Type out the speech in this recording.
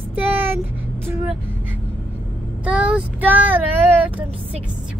Stand those daughters. I'm 6.